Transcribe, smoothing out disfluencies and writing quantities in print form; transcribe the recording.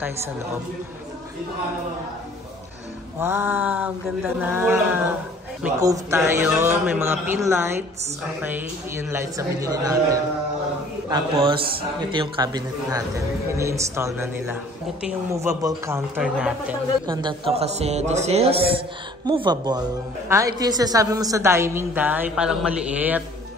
Tayo sa loob. Wow, ang ganda na. May cove tayo, may mga pin lights. Okay, yung lights na binili natin. Tapos, ito yung cabinet natin. Ini-install na nila. Ito yung movable counter natin. Ganda to kasi this is movable. Ah, ito yung sinasabi mo sa dining, Day. Parang maliit.